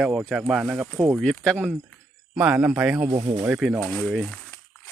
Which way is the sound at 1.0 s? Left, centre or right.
Right.